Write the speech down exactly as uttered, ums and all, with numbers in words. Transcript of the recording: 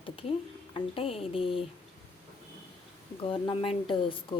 అంటే ఇది government school.